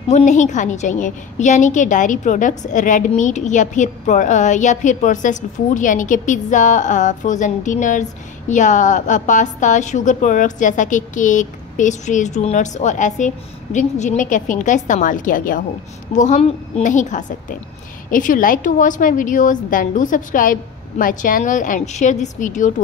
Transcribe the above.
वो नहीं खानी चाहिए, यानी कि dairy products, red meat या फिर प्रोसेस्ड फूड, यानी कि pizza, frozen dinners या pasta, sugar products जैसा कि cake, pastries, donuts और ऐसे ड्रिंक्स जिनमें कैफ़ीन का इस्तेमाल किया गया हो, वो हम नहीं खा सकते। If you like to watch my videos, then do subscribe my channel and share this video to।